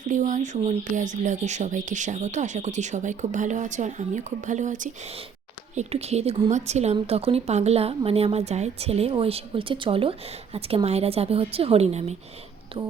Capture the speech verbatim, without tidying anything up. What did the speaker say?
Everyone, Suman পিয়াস ব্লগে সবাইকে স্বাগত। আশা করছি সবাই খুব ভালো আছে আর আমিও খুব ভালো আছি। একটু খেয়ে দিয়ে ঘুমাচ্ছিলাম, তখনই পাগলা মানে আমার জায়ের ছেলে, ও এসে বলছে চলো আজকে মায়েরা যাবে হচ্ছে হরিনামে। তো।